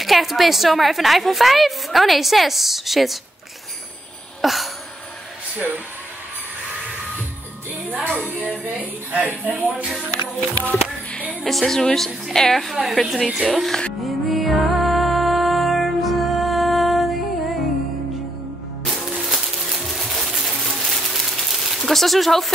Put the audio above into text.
Krijgt opeens zomaar even een iPhone 5. Oh nee, 6. Shit. Oh. Zo. Nou, je weet. Hey. En seizoen is erg verdrietig. In the arms of the angel. Ik was Seizoens hoofd.